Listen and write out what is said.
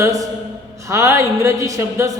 हा इंग्रजी शब्द.